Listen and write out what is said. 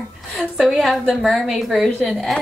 So we have the mermaid version.